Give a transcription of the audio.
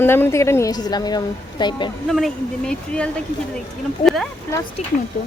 মন্দারমণি থেকে এটা নিয়ে এসেছিলাম এরকম টাইপের। না মানে মেটেরিয়ালটা কি সেটা দেখছি, প্লাস্টিক মতো।